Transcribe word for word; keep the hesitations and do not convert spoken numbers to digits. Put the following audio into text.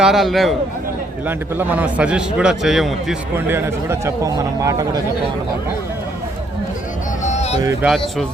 బేరాలు లేవు. ఇలాంటి పిల్ల మనం సజెస్ట్ కూడా చేయము, తీసుకోండి అనేసి కూడా చెప్పము, మనం మాట కూడా చెప్పము అన్నమాట. సో ఈ బ్యాచ్.